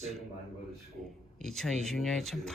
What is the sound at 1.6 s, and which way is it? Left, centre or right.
Speech, centre.